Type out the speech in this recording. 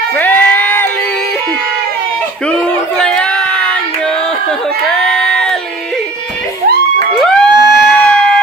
¡Feliz cumpleaños! ¡Feliz!